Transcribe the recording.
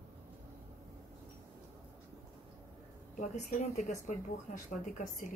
Благословен Ты, Господь Бог наш, Владыка вселенной.